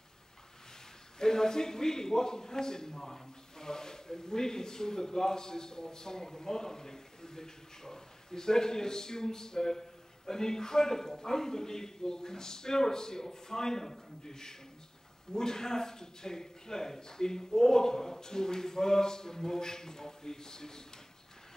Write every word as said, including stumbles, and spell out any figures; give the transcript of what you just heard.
And I think really what he has in mind, uh, and reading through the glasses of some of the modern literature, is that he assumes that an incredible, unbelievable conspiracy of final conditions would have to take place in order to reverse the motion of these systems.